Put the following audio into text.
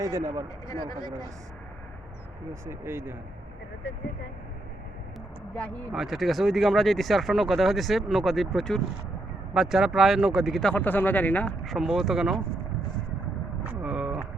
এই দেন আবার নৌকা ঘোরা গাছ, ঠিক আছে, এই দেখেন। আচ্ছা ঠিক আছে, ওইদিকে আমরা যাইতেছি, আর একটা নৌকা দেখা যাচ্ছে। নৌকা দিয়ে প্রচুর বাচ্চারা প্রায় নৌকা দিকে তা করতেছে, আমরা জানি না সম্ভবত কেন।